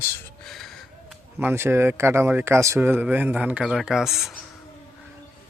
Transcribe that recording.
মানুষের কাটামারি কাজ শুরু হয়ে যাবে, ধান কাটার কাজ।